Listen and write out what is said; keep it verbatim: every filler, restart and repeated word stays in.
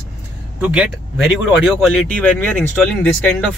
To get very good audio quality when we are installing this kind of.